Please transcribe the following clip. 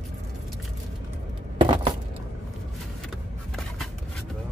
(no speech)